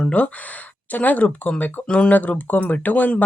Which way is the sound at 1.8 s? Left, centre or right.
Centre.